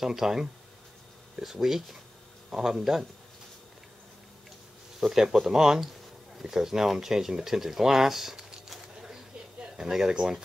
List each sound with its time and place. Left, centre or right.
0.0 s speech: centre
5.0 s speech: centre
9.0 s a sound: centre
10.1 s speech: right